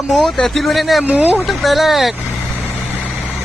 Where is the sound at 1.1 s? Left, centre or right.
Right.